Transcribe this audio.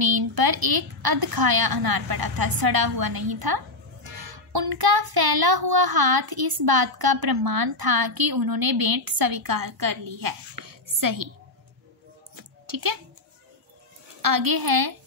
जमीन पर एक अधखाया अनार पड़ा था, सड़ा हुआ नहीं था। उनका फैला हुआ हाथ इस बात का प्रमाण था कि उन्होंने भेंट स्वीकार कर ली है। सही। ठीक है, आगे है।